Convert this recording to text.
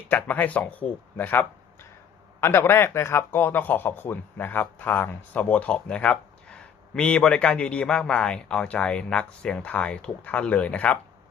จัดมาให้ 2 คู่นะครับ อันดับแรกนะครับก็ต้องขอขอบคุณนะครับทางสโบท็อปนะครับ มีบริการดีๆมากมายเอาใจนักเสี่ยงทายทุกท่านเลยนะครับ